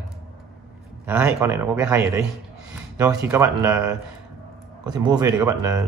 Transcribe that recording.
Đấy, con này nó có cái hay ở đấy. Rồi thì các bạn có thể mua về để các bạn.